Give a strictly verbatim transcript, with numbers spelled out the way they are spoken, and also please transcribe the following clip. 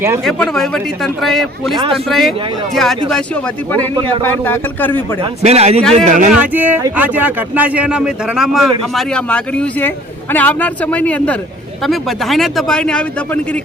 એ પણ વહીવટી તંત્રએ, પોલીસ તંત્રએ જે આદિવાસીઓ વતી પણ એની એફઆઈઆર દાખલ કરવી પડે. બેન, આજે જે ત્યારે હવે ધરણાનો- આજે આજે આ ઘટના છે એના અમે ધરણામાં અમારી આ માગણીઓ છે અને આવનાર સમયની અંદર તમે બધાને દબાઈને આવી દમનગીરી.